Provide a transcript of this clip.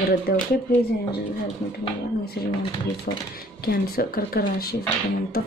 ಇರುತ್ತೆ. Okay, please angel, help me to know what message you want to give for Cancer, ಕರ್ಕ ರಾಶಿ, for the month of.